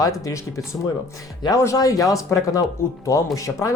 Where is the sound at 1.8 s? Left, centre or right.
Left.